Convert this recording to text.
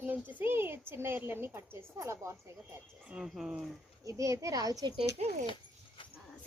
నుంచి చిన్న ఎర్లన్నీ కట్ చేసి అలా బాన్సాయిగా తయారు చేస్తాం. ఇది అయితే రావి చెట్టు అయితే.